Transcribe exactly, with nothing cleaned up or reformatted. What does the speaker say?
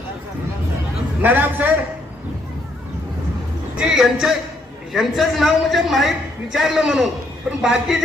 Nadaf sir जी, यांच्या यांचंच नाव म्हणजे माहीत विचारलं म्हणून, पण बाकी.